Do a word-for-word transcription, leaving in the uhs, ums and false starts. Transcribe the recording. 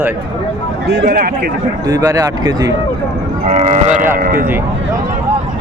হয়? দুইবারে আট কেজি। দুইবারে আট কেজি, দুইবারে আট কেজি।